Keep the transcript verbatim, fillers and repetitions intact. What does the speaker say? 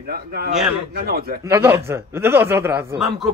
Na, na, Nie. na nodze. Na nodze, na nodze od razu. Mam.